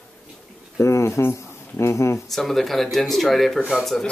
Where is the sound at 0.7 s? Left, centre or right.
Left.